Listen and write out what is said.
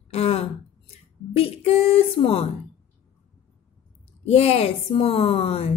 Ah, big ke small? Yes, small.